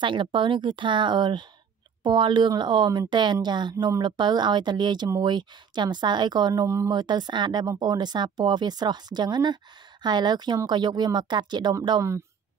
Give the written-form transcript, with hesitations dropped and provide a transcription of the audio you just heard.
សាច់ល្ពៅនេះគឺថាពណ៌លឿងល្អមែនតែនចា។ នំល្ពៅឲ្យតលាយជាមួយចាម្សៅអីក៏នំមើលទៅស្អាតដែរបងប្អូន ដោយសារពណ៌វាស្រស់អញ្ចឹងណា។ ហើយឥឡូវខ្ញុំក៏យកវាមកកាត់ជាដុំដុំ។